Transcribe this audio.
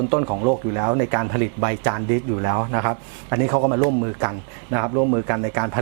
ต้นๆของโลกอยู่แล้วในการผลิตใบจานดิสอยู่แล้วนะครับ อันนี้เขาก็มาร่วมมือกันนะครับร่วมมือกันในการผ